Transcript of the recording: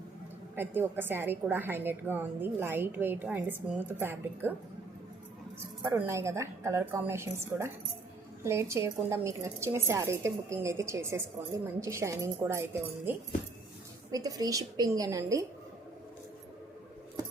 ప్రతి ఒక్క శారీ కూడా హైలైట్గా ఉంది. Light weight and smooth fabric, super ఉన్నాయి కదా కలర్ కాంబినేషన్స్ కూడా. లేట్ చేయకుండా మీకు నచ్చిన శారీ అయితే బుకింగ్ అయితే చేసేసుకోండి. మంచి షైనింగ్ కూడా అయితే ఉంది. With free shipping ఏనండి.